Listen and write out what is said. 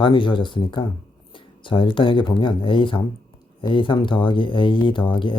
다음이 주어졌으니까, 자, 일단 여기 보면 A3, A3 더하기 A2 더하기.